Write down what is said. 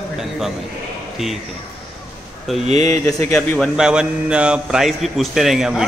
Confirm है, ठीक है। तो ये जैसे कि अभी one by one price भी पूछते रहेंगे हम।